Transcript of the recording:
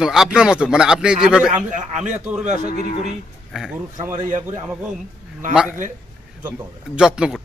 আপনার মতো, মানে আপনি যেভাবে আমি এত বড় ব্যবসাগিরি করি, গরুর খামারে ইয়া করি, আমাকেও না দেখলে যত্ন হবে না। যত্ন করতে।